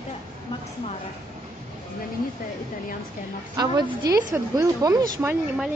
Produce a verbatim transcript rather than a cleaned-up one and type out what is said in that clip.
Это Макс Мара. Знаменитая итальянская Макс Мара. А вот здесь вот был, помнишь, маленький, маленький.